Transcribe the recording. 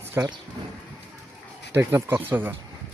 নমস্কার, টেকনাফ কক্সবাজার।